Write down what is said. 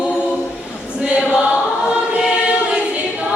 З неба ангели.